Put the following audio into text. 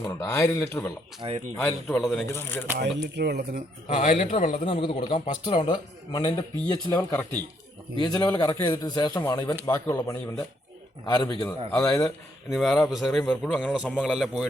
ഉണ്ട്. 1000 ലിറ്റർ വെള്ളം, 1000 ലിറ്റർ വെള്ളത്തിലേക്ക് നമുക്ക് 1000 ലിറ്റർ വെള്ളത്തിന്. 1000 ലിറ്റർ വെള്ളത്തിന് നമുക്കിത് കൊടുക്കാം. ഫസ്റ്റ് റൗണ്ട് മണ്ണിന്റെ pH level correct ചെയ്യും. pH level correct ചെയ്തിട്ട് ശേഷമാണ് ഇവൻ ബാക്കിയുള്ള പണി ഇവന്റെ ആരംഭിക്കുന്നത്. അതായത് ഇനി വേറെ പിസറിയും വെർപ്പിടും അങ്ങനെയുള്ള സംഭവങ്ങളെല്ലാം പോയി.